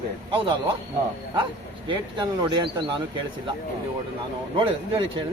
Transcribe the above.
ಹೌದಲ್ವಾ? State channel ನೋಡಿ ಅಂತ ನಾನು ಕೇಳಿಸಿಲ್ಲ. ಇಲ್ಲಿ ನಾನು ನೋಡಿಲ್ಲ. ಇಲ್ಲಿ.